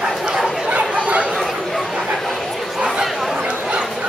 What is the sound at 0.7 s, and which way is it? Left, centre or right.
Dog, right.